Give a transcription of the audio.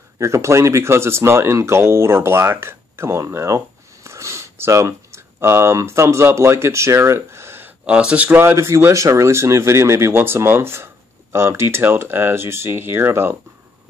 You're complaining because it's not in gold or black. Come on now. So, thumbs up, like it, share it. Subscribe if you wish. I release a new video maybe once a month, detailed as you see here about